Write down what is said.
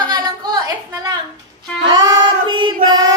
Pangalan ko, F na lang. Happy